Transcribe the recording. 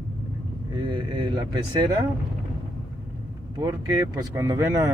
La pecera, porque pues cuando ven a